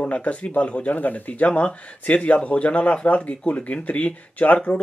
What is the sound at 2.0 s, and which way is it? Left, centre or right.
Speech, left.